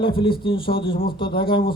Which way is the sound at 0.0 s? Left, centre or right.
Centre.